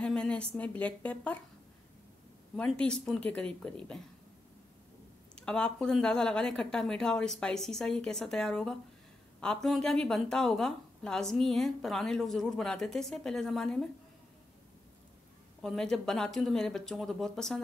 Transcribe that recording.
है मैंने इसमें black pepper 1 teaspoon के करीब करीब है। अब आप खुद अंदाज़ा लगा लें खट्टा मीठा और स्पाइसी सा ये कैसा तैयार होगा। आप लोगों के यहाँ भी बनता होगा, लाजमी है, पुराने लोग ज़रूर बनाते थे इसे पहले ज़माने में। और मैं जब बनाती हूँ तो मेरे बच्चों को तो बहुत पसंद।